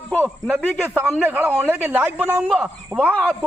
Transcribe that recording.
आपको नबी के सामने खड़ा होने के लायक बनाऊंगा, वहां आपको।